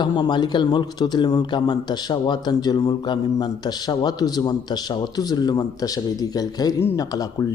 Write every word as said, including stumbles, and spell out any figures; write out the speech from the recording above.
মালিকাল মুলক তুতিল মুলকা মান তাশা ওয়া তানজিউল মুলকা মিম্মান তাশা ওয়া তুইজ্জু মান তাশা ওয়া তুযিল্লু মান তাশা বিয়াদিকাল খাইর ইন্নাকা আলা কুল্লি।